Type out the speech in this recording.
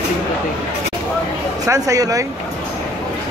Saan sa'yo, Loy?